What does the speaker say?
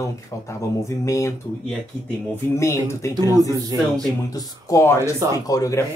Que faltava movimento, e aqui tem movimento, tem tudo, gente. transição, Tem muitos cortes, tem coreografia.